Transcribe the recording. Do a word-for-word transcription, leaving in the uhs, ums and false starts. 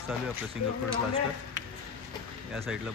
चालू आहे आपलं single coat plaster. या साईडला.